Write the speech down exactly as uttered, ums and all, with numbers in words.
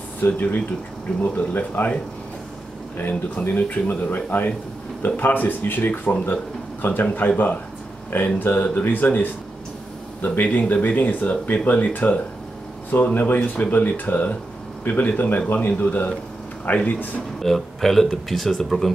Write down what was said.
Surgery to remove the left eye and to continue treatment the right eye. The pus is usually from the conjunctiva, and uh, the reason is the bedding. The bedding is a paper litter, so never use paper litter. Paper litter may have gone into the eyelids. The palate, the pieces, the broken.